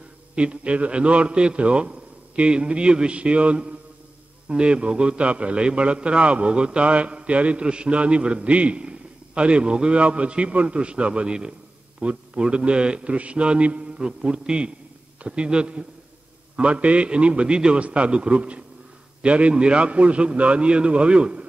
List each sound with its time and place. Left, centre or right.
0.4 s a man's voice: right